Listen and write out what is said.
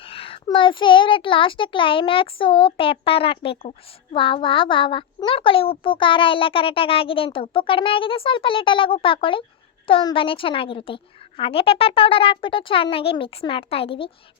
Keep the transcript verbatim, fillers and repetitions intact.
My favourite last climax pepper ಹಾಕಬೇಕು. ವಾ ವಾ ವಾ ವಾ. ನೋಡ್ಕೊಳ್ಳಿ, ಉಪ್ಪು ಖಾರ ಎಲ್ಲ ಕರೆಕ್ಟಾಗಿ ಆಗಿದೆ ಅಂತ. ಉಪ್ಪು ಕಡಿಮೆ ಆಗಿದೆ, ಸ್ವಲ್ಪ ಲಿಟಲಾಗಿ ಉಪ್ಪು ಹಾಕ್ಕೊಳ್ಳಿ, ತುಂಬಾ ಚೆನ್ನಾಗಿರುತ್ತೆ. ಹಾಗೆ ಪೆಪ್ಪರ್ ಪೌಡರ್ ಹಾಕ್ಬಿಟ್ಟು ಚೆನ್ನಾಗಿ ಮಿಕ್ಸ್ ಮಾಡ್ತಾ ಇದ್ದೀವಿ.